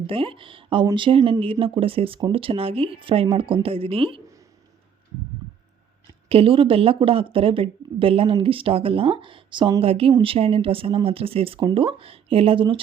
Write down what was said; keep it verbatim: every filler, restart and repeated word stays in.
ಆ ಹುಣಸೆ ಹಣ್ಣಿನ ನೀರನ್ನ ಕೂಡ ಸೇರಿಸ್ಕೊಂಡು ಚೆನ್ನಾಗಿ ಫ್ರೈ ಮಾಡ್ಕೊತಾ ಇದ್ದೀನಿ. ಕೆಲವರು ಬೆಲ್ಲ ಕೂಡ ಹಾಕ್ತಾರೆ, ಬೆ ಬೆಲ್ಲ ನನಗೆ ಇಷ್ಟ ಆಗಲ್ಲ. ಸೊ ಹಂಗಾಗಿ ಹುಣಸೆ ಹಣ್ಣಿನ ರಸನ ಮಾತ್ರ ಸೇರಿಸ್ಕೊಂಡು ಎಲ್ಲದನ್ನು.